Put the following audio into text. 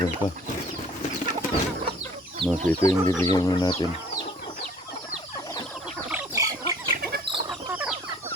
Pa. No, so ito yung bibigay muna natin.